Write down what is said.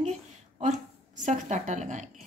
और सख्त आटा लगाएंगे।